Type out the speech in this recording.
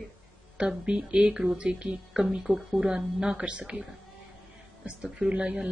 तब भी एक रोज़े की कमी को पूरा ना कर सकेगा। अस्तगफिरुल्लाह। या।